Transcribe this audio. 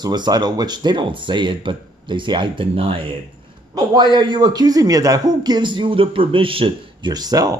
Suicidal, which they don't say it, but they say, I deny it. But why are you accusing me of that? Who gives you the permission? Yourself.